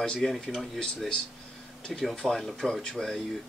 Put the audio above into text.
Again, if you're not used to this, particularly on final approach where you